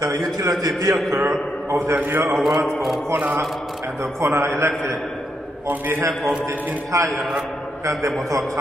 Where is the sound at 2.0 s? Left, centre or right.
Right.